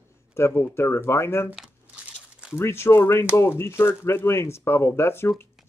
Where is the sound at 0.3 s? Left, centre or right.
Left.